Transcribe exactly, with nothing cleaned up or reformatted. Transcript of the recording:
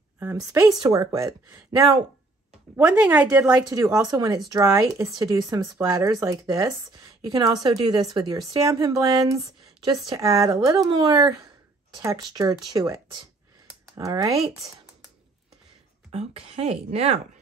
um, space to work with. Now, one thing I did like to do also when it's dry is to do some splatters like this. You can also do this with your Stampin' Blends just to add a little more texture to it. All right. Okay, now.